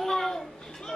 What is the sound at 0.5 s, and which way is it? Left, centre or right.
Chatter, centre.